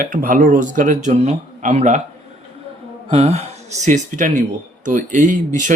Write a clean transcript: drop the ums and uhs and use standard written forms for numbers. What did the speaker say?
একটা ভালো রোজগারের জন্য আমরা সিএসপিটা নিব। তো এই বিষয়।